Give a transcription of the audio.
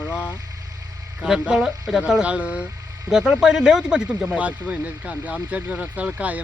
मुळा, कांदा, रताळ. रताळ. रताळ. रताळ पहिले लय होती पण ती तुमच्या मळ्यात. 5 महिन्यात कांदे आमच्या रताळ कायम.